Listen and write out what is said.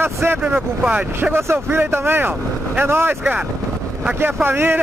Sempre, meu compadre. Chegou seu filho aí também, ó. É nóis, cara. Aqui é família.